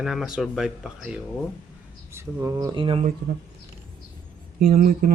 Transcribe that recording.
Sana ma-survive pa kayo. So, inamoy ko na. Inamoy ko na.